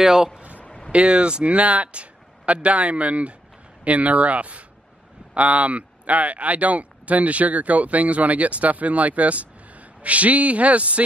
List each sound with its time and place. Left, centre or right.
0.0 s a man's voice: centre
0.7 s a sound: left
0.9 s speech: right